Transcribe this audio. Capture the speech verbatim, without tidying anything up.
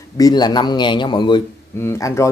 Pin là năm ngàn nha mọi người. Android.